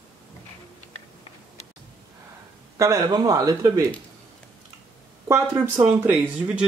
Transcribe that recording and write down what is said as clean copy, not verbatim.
Galera, vamos lá, letra B. 4y3 dividido